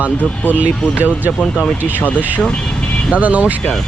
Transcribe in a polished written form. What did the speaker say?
বান্ধবপল্লী পূজা উদযাপন কমিটির সদস্য। দাদা নমস্কার।